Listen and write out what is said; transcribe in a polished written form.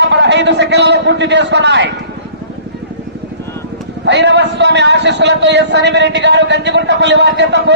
15 సెకండ్లలో పూర్తి చేసుకున్నాయి. భైరవ స్వామి ఆశీస్సులతో ఎస్ హనిమిరెడ్డి గారు గంజిగుంటపల్లి వారి చేత.